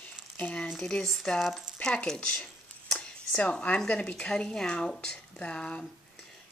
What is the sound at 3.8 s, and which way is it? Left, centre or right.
Speech, centre.